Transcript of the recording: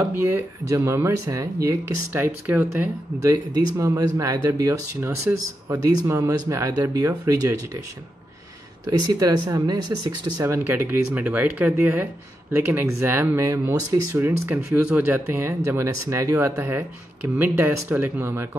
अब ये जो मर्मर्स हैं ये किस टाइप्स के होते हैं? These murmurs may either be of stenosis और these murmurs may either be of regurgitation. तो इसी तरह से हमने इसे 6 to 7 categories में डिवाइड कर दिया है। लेकिन एग्ज़ाम में mostly students confuse हो जाते हैं जब उन्हें सिनेरियो आता है कि mid diastolic murmur.